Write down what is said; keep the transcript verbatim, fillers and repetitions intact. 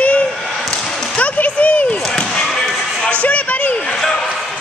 Go, Casey! Shoot it, buddy!